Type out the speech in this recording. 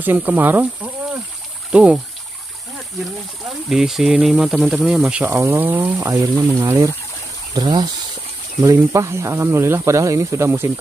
Musim kemarau. Tuh. Di sini mah teman-teman ya, Masya Allah, airnya mengalir deras, melimpah ya, alhamdulillah. Padahal ini sudah musim.